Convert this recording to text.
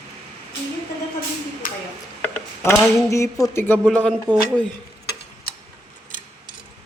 Kuya, taga Cavite po kayo? Ah, hindi po. Tiga Bulacan po ako eh.